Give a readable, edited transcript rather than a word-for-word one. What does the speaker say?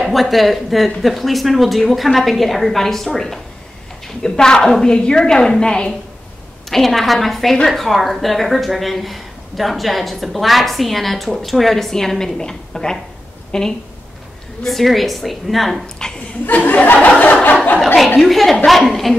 What the policeman will do will come up and get everybody's story. It'll be a year ago in May, and I had my favorite car that I've ever driven. Don't judge. It's a black Sienna, Toyota Sienna minivan, okay? Any? Seriously, none. Okay, you hit a button and